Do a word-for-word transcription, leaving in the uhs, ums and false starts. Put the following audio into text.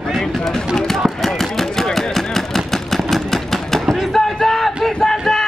Two and two, I guess now.